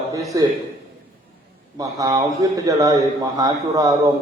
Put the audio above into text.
ที่ 10 มหาวิทยาลัยมหาจุฬาลง